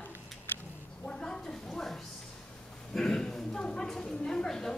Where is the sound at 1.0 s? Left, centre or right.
Centre.